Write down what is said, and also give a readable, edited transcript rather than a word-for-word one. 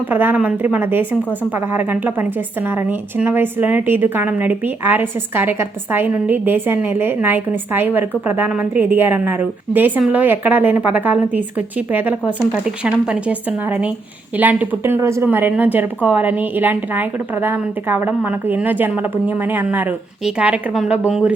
ప్రధానమంత్రి మన దేశం కోసం 16 గంటలు పనిచేస్తున్నారని, చిన్న వయసులోనే టీ దుకాణం నడిపి ఆర్ఎస్ఎస్ కార్యకర్త స్థాయి నుండి దేశాన్నేలే నాయకుని స్థాయి వరకు ప్రధానమంత్రి ఎదిగారన్నారు. దేశంలో ఎక్కడా లేని పథకాలను తీసుకొచ్చి పేదల కోసం ప్రతిక్షణం పనిచేస్తున్నారని, ఇలాంటి పుట్టినరోజులు మరెన్నో జరుపుకోవాలని, ఇలాంటి నాయకుడు ప్రధానమంత్రి కావడం మనకు ఎన్నో జన్మల పుణ్యమని అన్నారు. ఈ కార్యక్రమంలో బొంగూరి.